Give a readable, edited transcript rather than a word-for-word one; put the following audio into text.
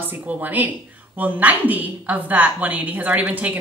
Equal 180. Well, 90 of that 180 has already been taken.